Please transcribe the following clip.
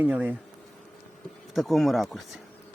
Прийняли в такому ракурсі.